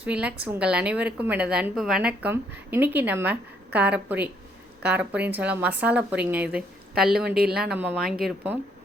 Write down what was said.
Vlogs உங்கள் அனைவருக்கும் எனது அன்பு வணக்கம். இன்றைக்கி நம்ம காரப்பூரின்னு சொல்ல மசாலா பூரிங்க. இது தள்ளுவண்டியெல்லாம் நம்ம வாங்கியிருப்போம்.